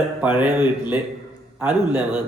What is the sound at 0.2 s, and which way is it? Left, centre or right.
A man's voice, centre.